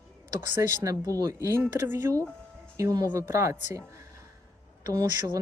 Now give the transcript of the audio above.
Токсичне було і інтерв'ю, і умови праці, тому що вони.